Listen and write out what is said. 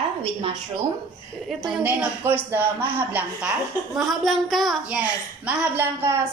With mushroom. And Ito yung then of course the Maja Blanca. Maja Blanca. Yes, Maja Blanca.